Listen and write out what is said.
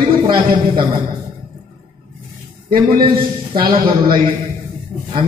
पहिलो प्राथमिकतामा एम्बुलेन्स चालकहरूलाई।